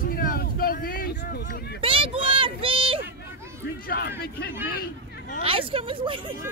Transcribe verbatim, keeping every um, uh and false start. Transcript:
Let's go, V. Big one, V. Good job, big kick, V. Ice cream is waiting.